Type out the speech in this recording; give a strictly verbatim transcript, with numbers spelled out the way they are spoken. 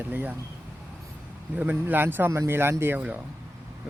หรือยังหรือมันร้านซ่อมมันมีร้านเดียวเหรอ